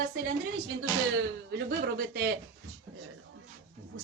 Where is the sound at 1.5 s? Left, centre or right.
Right.